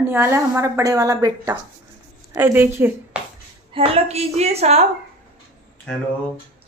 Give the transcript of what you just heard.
निहाल है हमारा बड़े वाला बेटा। अरे देखिए, हेलो कीजिए साहब। हेलो।